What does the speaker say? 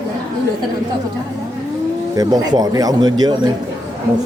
นี่เหลือสนามต่อสุดท้ายแล้ว แต่มงฟอร์ตนี่เอาเงินเยอะนะมง